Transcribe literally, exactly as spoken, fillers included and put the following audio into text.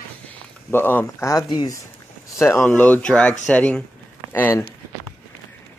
But um, I have these set on low drag setting, and